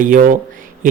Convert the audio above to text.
ஐயோ.